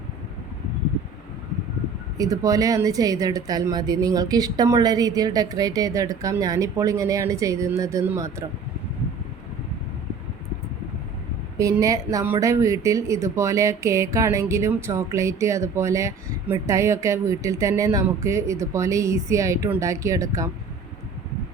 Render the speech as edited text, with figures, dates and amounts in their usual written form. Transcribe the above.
ഇതുപോലെ ഒന്ന് ചെയ്തെടുത്താൽ മതി. നിങ്ങൾക്ക് ഇഷ്ടമുള്ള രീതിയിൽ ഡെക്കറേറ്റ് ചെയ്തെടുക്കാം. ഞാനിപ്പോൾ ഇങ്ങനെയാണ് ചെയ്യുന്നതെന്ന് മാത്രം. പിന്നെ നമ്മുടെ വീട്ടിൽ ഇതുപോലെ കേക്കാണെങ്കിലും ചോക്ലേറ്റ് അതുപോലെ മിഠായിയൊക്കെ വീട്ടിൽ തന്നെ നമുക്ക് ഇതുപോലെ ഈസി ആയിട്ട് ഉണ്ടാക്കിയെടുക്കാം.